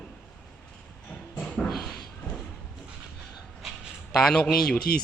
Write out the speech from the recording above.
ตานกนี่อยู่ที่